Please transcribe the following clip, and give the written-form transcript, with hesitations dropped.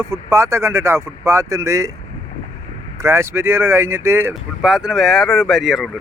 ഫുട്പാത്തൊക്കെ ഉണ്ട് കേട്ടോ. ഫുട്പാത്ത് ഉണ്ട്. ക്രാഷ് ബാരിയർ കഴിഞ്ഞിട്ട് ഫുട്പാത്തിന് വേറൊരു ബാരിയർ ഉണ്ട്.